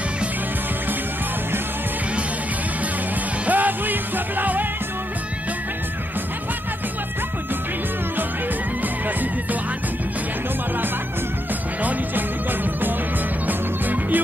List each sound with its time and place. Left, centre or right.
3.4 s music: right
13.5 s music: right